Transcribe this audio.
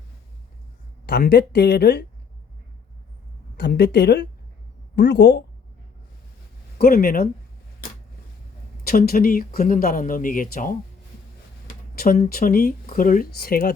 담뱃대를 물고 걸으면은 천천히 걷는다는 의미겠죠. 천천히 걸을 새가.